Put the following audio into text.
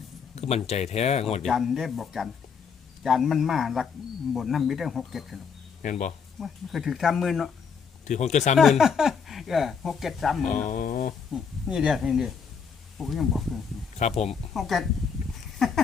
คือมั่นใจแท้งวดนี้ จันได้บอกจันจันมันมาหลักบนน้ำมีได้67สนุก แม่นบ่ ว่ามันก็ถือ30,000เนาะ ถือของเจ็ด30,000 เออ67 30,000 อ๋อ นี่เดียวนี่เดียวกูก็ยังบอกอยู่ ครับผม 67